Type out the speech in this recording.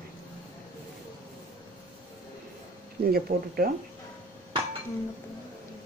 இங்கே போட்டுட்டோம்.